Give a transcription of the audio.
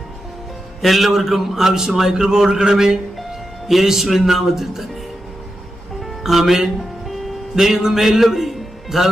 എല്ലാവർക്കും ആവശ്യമായ കൃപ കൊടുക്കണമേ, യേശുവിൻ നാമത്തിൽ തന്നെ, ആമേൻ. ദൈവം നമ്മെ എല്ലാവരെയും.